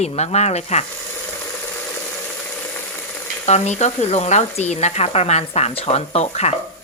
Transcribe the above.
ลิ่นมากๆเลยค่ะ ตอนนี้ก็คือลงเหล้าจีนนะคะ ประมาณ 3 ช้อนโต๊ะค่ะ